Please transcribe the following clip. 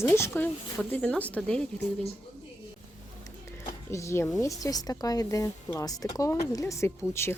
Знижкою по 99 гривень. Ємність ось така йде пластикова для сипучих.